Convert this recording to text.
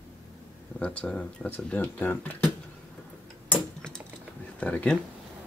That's a dent. Hit that again.